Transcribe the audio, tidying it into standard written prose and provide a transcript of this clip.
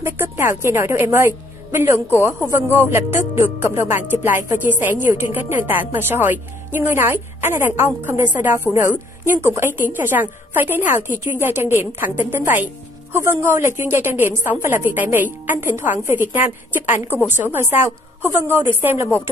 Make up nào che nổi đâu em ơi. Bình luận của Hùng Vân Ngô lập tức được cộng đồng mạng chụp lại và chia sẻ nhiều trên các nền tảng mạng xã hội. Nhiều người nói anh là đàn ông không nên so đo phụ nữ, nhưng cũng có ý kiến cho rằng phải thế nào thì chuyên gia trang điểm thẳng tính đến vậy. Hùng Vân Ngô là chuyên gia trang điểm sống và làm việc tại Mỹ. Anh thỉnh thoảng về Việt Nam chụp ảnh cùng một số ngôi sao. Hùng Vân Ngô được xem là một trong